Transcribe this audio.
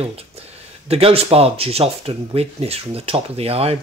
The ghost barge is often witnessed from the top of the iron.